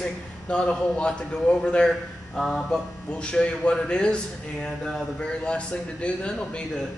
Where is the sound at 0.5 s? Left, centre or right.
Centre.